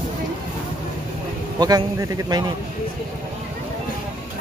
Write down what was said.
Huwag kang didikit, mainit.